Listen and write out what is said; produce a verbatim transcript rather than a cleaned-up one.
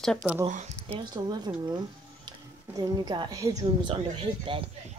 Step level. There's the living room. Then you got his room is under his bed.